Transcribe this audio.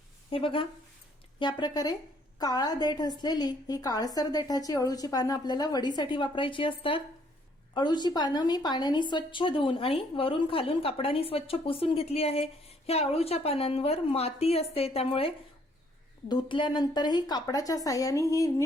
हे बघा, या प्रकारे काळा देठ असलेली ही काळसर देठाची अळूची पानं आपल्याला वडीसाठी वापरायची असतात. अळूची पानं मी पाण्याने स्वच्छ धुवून आणि वरून खालून कापडाने स्वच्छ पुसून घेतली आहे. ह्या अळूच्या पानांवर माती असते, त्यामुळे धुतल्यानंतरही कापडाच्या साह्याने ही.